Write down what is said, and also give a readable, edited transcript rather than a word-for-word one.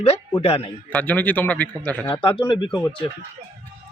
ওটা নাই। তার জন্য কি তোমরা বিক্ষোভ দেখাচ্ছ? হ্যাঁ, তার জন্য বিক্ষোভ হচ্ছে এখন।